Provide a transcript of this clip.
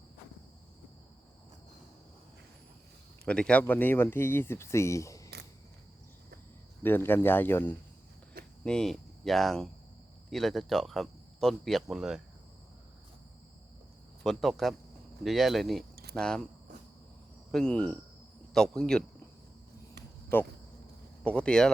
สวัสดีครับวันนี้วันที่ 24 เดือนกันยายน นี่ยางที่เราจะเจาะครับ ต้นเปียกหมดเลย ฝนตกครับเยอะแยะเลยนี่ น้ำเพิ่งตกเพิ่งหยุด ตกปกติแล้ว